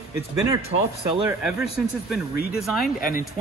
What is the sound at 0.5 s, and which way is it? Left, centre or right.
Speech, centre.